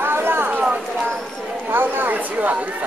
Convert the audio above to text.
Paola! Paola!